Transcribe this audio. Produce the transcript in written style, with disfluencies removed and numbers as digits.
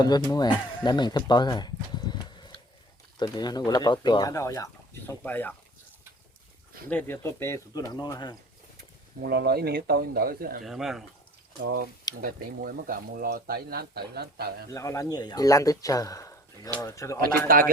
Nruab hnub dab meej thiaj paub xwb. Tus hnub kuv laj paub tua. Mus los los ib leeg tau li ntawd xwb. Nqes peev mus muab kam mus los tas ib lab tawm ib lab tawm. Ib lab twb tsawg. Tsis tas kiag.